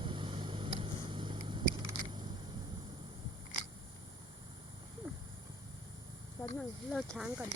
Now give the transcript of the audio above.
แป๊บหนึ่งเลิกช้างก่อน